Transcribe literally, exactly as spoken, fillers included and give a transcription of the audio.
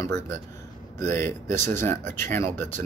Remember that the this isn't a channel that's